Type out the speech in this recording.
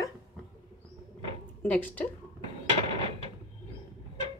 Next.